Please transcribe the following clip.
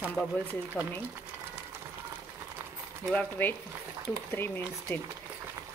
Some bubbles is coming. You have to wait 2-3 minutes till.